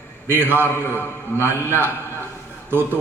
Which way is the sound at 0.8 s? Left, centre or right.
Left.